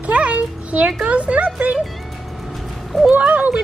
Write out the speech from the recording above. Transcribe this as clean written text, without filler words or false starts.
Okay, here goes nothing. Whoa,